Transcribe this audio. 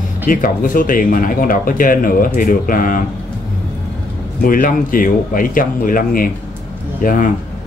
Với cộng cái số tiền mà nãy con đọc ở trên nữa thì được là 15.715.000. Dạ.